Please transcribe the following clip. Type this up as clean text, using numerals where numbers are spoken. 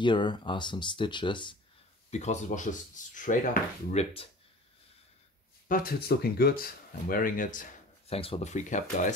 Here are some stitches because it was just straight up ripped. But it's looking good. I'm wearing it. Thanks for the free cap, guys.